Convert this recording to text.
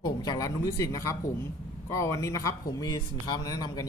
ผมจากร้านนูมิวสิกนะครับผมก็วันนี้นะครับผมมีสินค้ามาแนะนำกัน